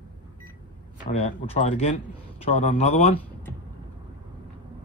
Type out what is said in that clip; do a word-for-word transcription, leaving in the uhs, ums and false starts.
All right, we'll try it again. Try it on another one.